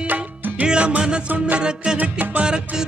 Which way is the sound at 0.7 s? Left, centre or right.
Right.